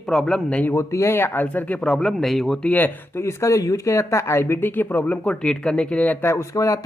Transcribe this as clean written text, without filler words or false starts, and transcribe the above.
Problem नहीं होती है या अल्सर की प्रॉब्लम नहीं होती है। तो इसका जो यूज किया जाता है आईबीडी की प्रॉब्लम को ट्रीट करने के लिए जाता है। उसके बाद आता